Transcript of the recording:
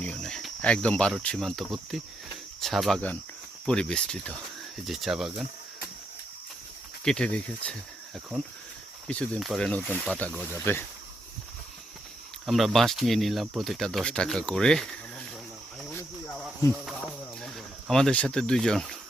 ইউনিয়নে একদম ভারত সীমান্তবর্তী চা বাগান পরিবেষ্টিত। এই যে চা বাগান কেটে রেখেছে, এখন কিছুদিন পরে নতুন পাতা গজাবে। আমরা বাঁশ নিয়ে নিলাম প্রতিটা 10 টাকা করে। আমাদের সাথে দুইজন।